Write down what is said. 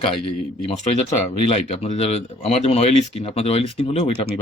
এই ময়শ্চারাইজারটা very light. আপনাদের যারা, আমার যেমন অয়েলি স্কিন, আপনাদের অয়েলি স্কিন হলেও এটা আপনি।